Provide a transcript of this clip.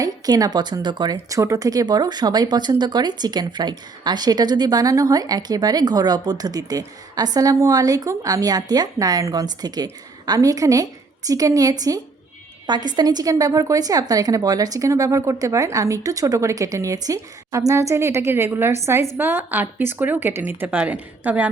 কেনা পছন্দ করে, ছোট থেকে বড় সবাই পছন্দ করে চিকেন ফ্রাই। আর সেটা যদি বানানো হয় একেবারে ঘরোয়া পদ্ধতিতে। আসসালামু আলাইকুম, আমি আতিয়া নারায়ণগঞ্জ থেকে। আমি এখানে চিকেন নিয়েছি, পাকিস্তানি চিকেন ব্যবহার করেছি, আপনারা এখানে ব্রয়লার চিকেনও ব্যবহার করতে পারেন। আমি একটু ছোট করে কেটে নিয়েছি, আপনারা চাইলে এটাকে রেগুলার সাইজ বা 8 পিস করেও কেটে নিতে পারেন। তবে